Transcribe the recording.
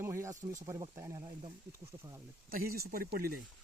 त्यामुळे आज तुम्ही सुपारी बघताय आणि ह्याला एकदम उत्कृष्ट फळ आलेलं आहे. आता ही जी सुपारी पडलेली आहे.